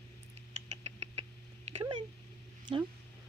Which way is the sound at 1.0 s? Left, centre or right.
Right.